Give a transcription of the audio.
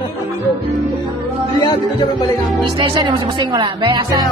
Diya, dito dyan ang balay namo. Station mo sa Busing wala. Bay asa.